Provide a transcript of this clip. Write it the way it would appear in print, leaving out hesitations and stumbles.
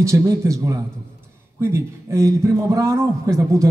Felicemente sgolato. Quindi il primo brano, questo appunto.